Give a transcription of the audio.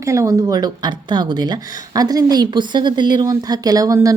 ಕೆಲವೊಂದು ವರ್ಡು ಅರ್ಥ ಆಗೋದಿಲ್ಲ. ಆದ್ದರಿಂದ ಈ ಪುಸ್ತಕದಲ್ಲಿರುವಂತಹ ಕೆಲವೊಂದನ್ನು.